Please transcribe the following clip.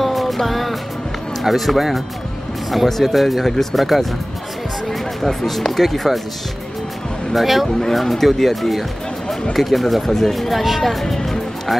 Banhar. A vez banhar? Agora você já está de regresso para casa? Sim, sim. Tá fixe. O que é que fazes? Lá, tipo, no teu dia a dia? O que é que andas a fazer? Engraxar. Ah,